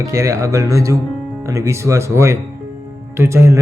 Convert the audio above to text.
ક્યારે આગળ ન જવું અને વિશ્વાસ હોય તો ચાહે.